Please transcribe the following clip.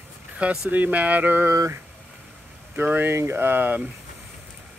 Custody matter during